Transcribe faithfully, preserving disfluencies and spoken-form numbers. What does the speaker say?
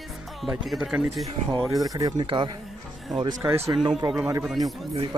Bike की कदर करनी चाहिए। और इधर खड़ी अपनी कार, और इसका इस विंडो में प्रॉब्लम आ रही, पता नहीं।